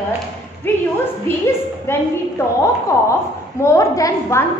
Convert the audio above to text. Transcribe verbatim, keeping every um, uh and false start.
We use these when we talk of more than one.